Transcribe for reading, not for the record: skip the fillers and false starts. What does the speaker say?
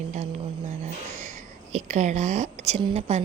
ఏంటనుకుంటున్నారా? ఇక్కడ చిన్న పని.